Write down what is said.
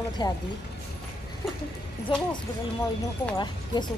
बैठा दी। जब हॉस्पिटल में न्यू को है, के।